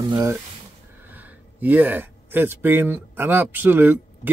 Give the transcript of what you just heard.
And yeah, it's been an absolute